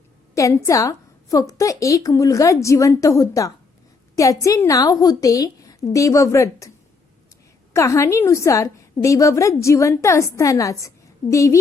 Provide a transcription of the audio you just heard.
त्यांचा फक्त एक मुलगा जिवंत होता. त्याचे नाव होते देवव्रत. कहाणीनुसार देवव्रत जिवंत असतानाच देवी.